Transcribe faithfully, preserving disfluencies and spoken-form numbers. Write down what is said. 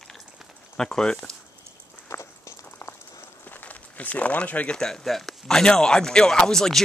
Not quite. Let's see. I want to try to get that, that really I know. I big one there. I was like.